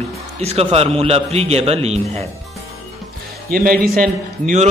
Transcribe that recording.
इसका फार्मूला प्रीगैबालिन है। ये मेडिसिन न्यूरो